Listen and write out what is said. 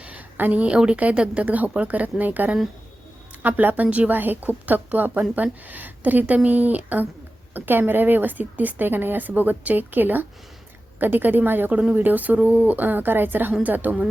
आणि एवढी काही दगदग धावपळ करत नाही, कारण आपला पण जीव आहे, खूप थकतो आपण पण. तर इथं मी कॅमेरा व्यवस्थित दिसतंय का नाही असं बघत चेक केलं. कधी कधी माझ्याकडून व्हिडिओ सुरू करायचं राहून जातो म्हणून.